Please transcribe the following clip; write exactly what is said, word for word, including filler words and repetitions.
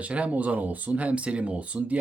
Hem Ozan olsun hem Selim olsun. Diğer